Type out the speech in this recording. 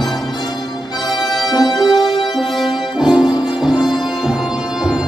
(no speech)